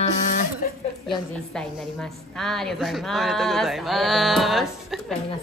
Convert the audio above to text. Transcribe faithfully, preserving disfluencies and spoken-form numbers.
よんじゅういっさいになりました。ありがとうございます。おめでとうございます。皆。